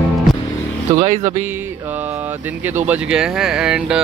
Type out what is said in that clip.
तो गाइज़ अभी दिन के 2 बज गए हैं एंड।